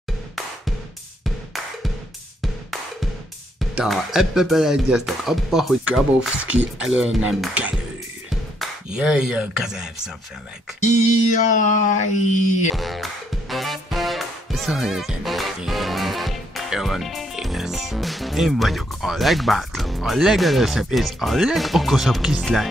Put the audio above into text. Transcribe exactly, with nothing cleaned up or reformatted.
De ha ebbe beleegyeztek abba, hogy Grabowski elő nem kerül. Jöjjön közelebb, szopja meg. Jaj! Szóval ez ennek vége van. Jó van, vége lesz. Én vagyok a legbátrabb, a legerősebb és a legokosabb kislány.